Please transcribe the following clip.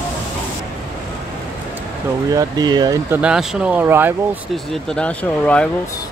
So we are at the international arrivals. This is international arrivals.